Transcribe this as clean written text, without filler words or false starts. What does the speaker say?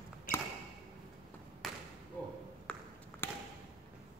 Go.